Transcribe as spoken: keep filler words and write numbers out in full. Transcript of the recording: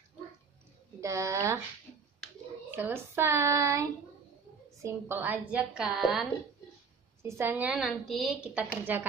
Udah selesai. Simple aja kan. Sisanya nanti kita kerjakan.